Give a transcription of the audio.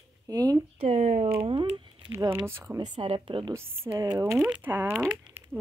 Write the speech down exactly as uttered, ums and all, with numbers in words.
Então, vamos começar a produção, tá?